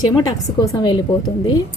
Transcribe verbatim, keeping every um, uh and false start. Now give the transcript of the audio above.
ఏమో టక్స్ కోసం వెళ్ళిపోతుంది.